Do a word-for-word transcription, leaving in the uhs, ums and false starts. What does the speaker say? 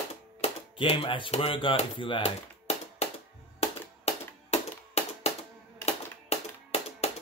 Game, I swear to God, if you lag.